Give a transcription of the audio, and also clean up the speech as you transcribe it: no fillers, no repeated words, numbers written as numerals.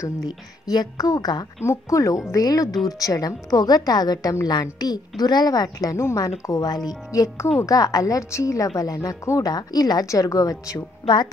ఎక్కువగా ముక్కులో వేలు దూర్చడం, పొగ తాగటం లాంటి దురలవాట్లను మానుకోవాలి. ఎక్కువగా అలర్జీల వలన కూడా ఇలా జరగవచ్చు.